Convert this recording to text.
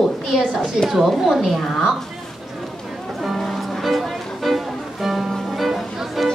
第二首是《啄木鸟》。